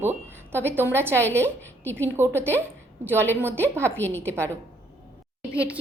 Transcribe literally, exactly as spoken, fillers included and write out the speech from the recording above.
তবে তোমরা চাইলে টিফিন কৌটোতে জলের মধ্যে ভাপিয়ে নিতে পারো। ভেটকি।